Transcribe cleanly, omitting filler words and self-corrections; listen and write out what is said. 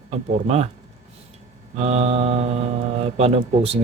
Ang forma. Paano ang posing?